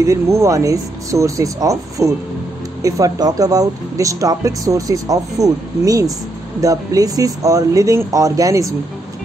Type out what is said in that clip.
We will move on is sources of food. If I talk about this topic, sources of food means the places or living organism.